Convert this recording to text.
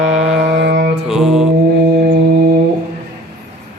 ธุ